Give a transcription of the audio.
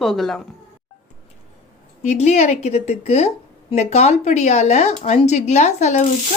போகலாம். இட்லி அரைக்கிறதுக்கு இந்த கால்படியால் 5 கிளாஸ் அளவுக்கு